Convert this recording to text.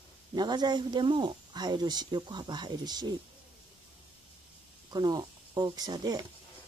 長財布でも入るし、横幅入るし、この大きさで。